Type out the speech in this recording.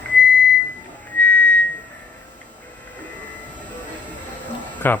ครับ